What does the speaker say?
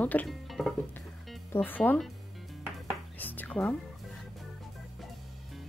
Внутрь. Плафон из стекла.